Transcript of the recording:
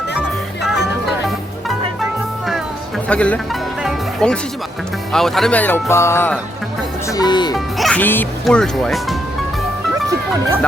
잘생겼어요. 사귈래? 네. 뻥치지 마. 아, 뭐 다름이 아니라 오빠 혹시 귓볼 좋아해? 귓볼이요?